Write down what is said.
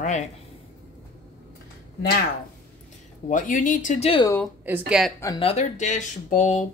All right. Now, what you need to do is get another dish, bowl,